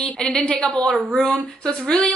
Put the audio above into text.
and it didn't take up a lot of room. So it's really